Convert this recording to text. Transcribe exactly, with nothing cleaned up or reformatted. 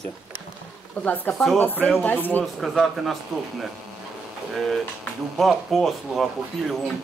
Будь ласка, пан З цього приводу Василь дасть можу відповідь. сказати наступне. Е, Люба послуга по пільговому